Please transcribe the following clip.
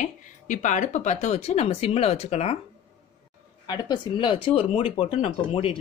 இப்போ அடுப்பை பற்ற வச்சு நம்ம சிம்மில் வச்சுக்கலாம். அடுப்பை சிம்மில் வச்சு ஒரு மூடி போட்டு நம்ம மூடிடலாம்.